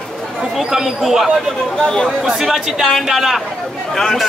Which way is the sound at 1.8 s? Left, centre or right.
Centre.